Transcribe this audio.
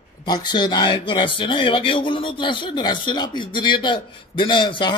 පක්ෂ නායකයෝ රැස් වෙනවා. ඒ වගේ ඔයගොල්ලෝනුත් රැස් වෙන්න. රැස් වෙලා අපි ඉදිරියට දෙන.